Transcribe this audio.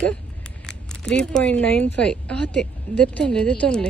3.95 ಆತೆ ದೆಪ್ತೊನ್ಲೆ ದೆತ್ತೊನ್ಲೆ.